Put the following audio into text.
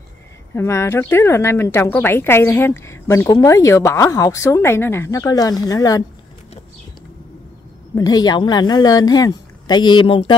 Mà rất tiếc là nay mình trồng có 7 cây thôi hen. Mình cũng mới vừa bỏ hột xuống đây nữa nè, nó có lên thì nó lên. Mình hy vọng là nó lên hen. Tại vì mùng tơi.